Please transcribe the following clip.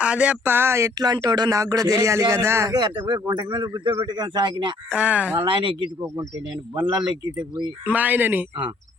అదే అప్ప, ఎట్లా అంటాడో నాకు కూడా తెలియాలి కదా. ఎత్తపోయి గుంటక మీద కూర్చోబెట్టుకొని సాకినా. వాళ్ళ ఆయన ఎక్కించుకోకుంటే నేను బండ్లలో ఎక్కితే పోయి. మా ఆయనని. ఆ.